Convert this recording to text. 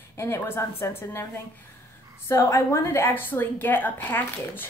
And it was unscented and everything. So I wanted to actually get a package.